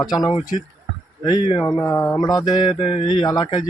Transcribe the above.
বাঁচানো উচিত। এই আমাদের এই এলাকায়।